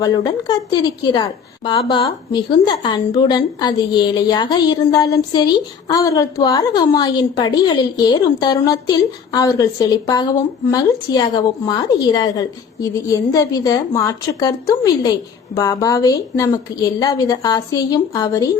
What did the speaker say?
ஆவலுடன் காத்திருக்கிறார். பாபா மிகுந்த அன்புடன், அது ஏழையாக இருந்தாலும் சரி, அவர்கள் துவாரகமாயின் படிகளில் ஏறும் தருணத்தில் அவர்கள் செழிப்பாகவும் மகிழ்ச்சியாகவும் மாறுகிறார்கள். இது எந்தவித மாற்று கருத்தும் இல்லை. பாபாவே நமக்கு எல்லாவித ஆசையும் அவரே.